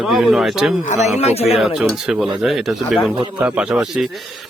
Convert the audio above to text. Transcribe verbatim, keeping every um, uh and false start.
বিভিন্ন আইটেম প্রক্রিয়া চলছে বলা যায়। এটা হচ্ছে বেগুন ভর্তা, পাশাপাশি।